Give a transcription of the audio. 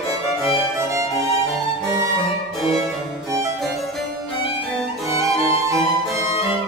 (no speech)